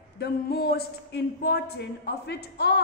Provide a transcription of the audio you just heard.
The most important of it all.